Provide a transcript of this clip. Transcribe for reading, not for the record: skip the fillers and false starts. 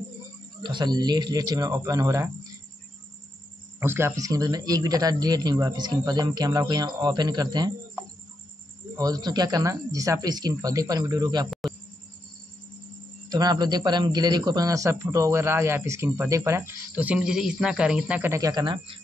थोड़ा सा late late से मेरा ओपन हो रहा है। उसके आप स्क्रीन पर एक भी डाटा डिलीट नहीं हुआ। आप स्क्रीन पर हम कैमरा को यहाँ ओपन करते हैं और दोस्तों क्या करना, जैसे आप स्क्रीन पर देख पा रहे हैं वीडियो रोके आपको, तो आप लोग देख पा रहे हैं हम गैलरी को ओपन सब फोटो वगैरह आ गया आप स्क्रीन पर देख पा रहे हैं। तो सिंपली जैसे इतना करेंगे, इतना करना क्या करना,